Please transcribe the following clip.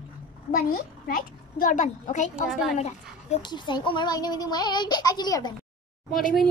Bunny, right? You're Bunny, okay? Always remember that. You keep saying, oh my God, actually you're Bunny. What do you mean?